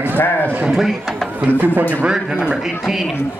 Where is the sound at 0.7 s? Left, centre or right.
Centre.